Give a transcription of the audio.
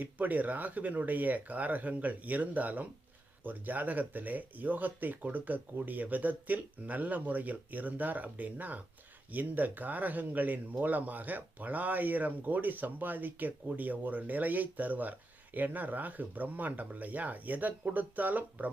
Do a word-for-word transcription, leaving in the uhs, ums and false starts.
இப்படி ராகுவினுடைய காரகங்கள் இருந்தாலும் ஒரு ஜாதகத்திலே யோகத்தை கொடுக்கக்கூடிய விதத்தில் நல்ல முறையில் இருந்தார் அப்படின்னா இந்த காரகங்களின் மூலமாக பல ஆயிரம் கோடி சம்பாதிக்கக்கூடிய ஒரு நிலையை தருவார். ஏன்னா ராகு பிரம்மாண்டம் இல்லையா, எதை கொடுத்தாலும்.